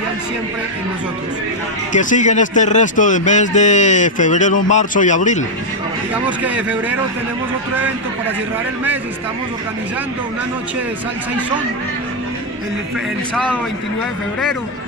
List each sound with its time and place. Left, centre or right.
1.9 s a man's voice: left
6.1 s speech: centre
13.3 s speech: centre